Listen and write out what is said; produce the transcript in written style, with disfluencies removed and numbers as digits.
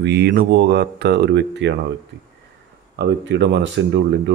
വീണ് പോകാത്ത ഒരു വ്യക്തിയാണ് ആ വ്യക്തി. ആ വ്യക്തിയുടെ മനസ്സിന്റെ ഉള്ളിന്റെ.